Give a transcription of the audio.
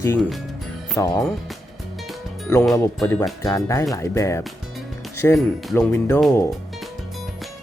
ริง 2. ลงระบบปฏิบัติการได้หลายแบบ เช่น ลง Windows